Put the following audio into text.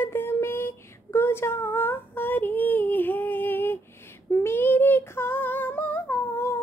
में गुजारी है। मेरी खामोशी।